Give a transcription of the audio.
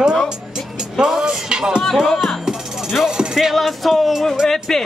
Você lançou um EP.